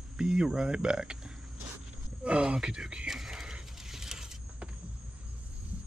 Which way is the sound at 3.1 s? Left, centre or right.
Centre.